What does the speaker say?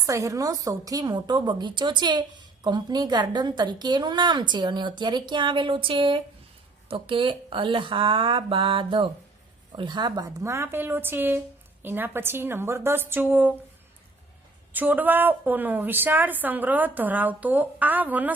શહેરનો સૌથી મોટો બગીચો છે. કંપની ગાર્ડન તરીકે એનું નામ છે અને અત્યારે ક્યાં આવેલો છે? તો કે અલ્હાબાદ, અલ્હાબાદમાં આપેલો છે. એના પછી નંબર 10 જુઓ. છોડવાઓનો વિશાળ સંગ્રહ ધરાવતો આ વન.